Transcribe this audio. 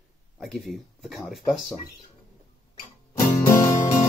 I give you the Cardiff Bus Song.